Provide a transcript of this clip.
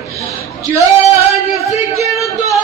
چٲنۍ ذِکِر دۄہ۔